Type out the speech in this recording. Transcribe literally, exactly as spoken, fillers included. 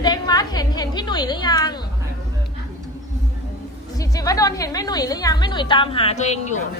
เดงวัดเห็นเห็นพี่หนุ่ยหรือยัง สิสิว่าโดนเห็นแม่หนุ่ยหรือยังแม่หนุ่ยตามหาตัวเองอยู่